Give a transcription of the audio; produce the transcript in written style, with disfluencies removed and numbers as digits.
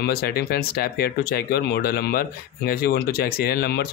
Number setting friends, tap here to check your model number. And guys, you want to check serial number,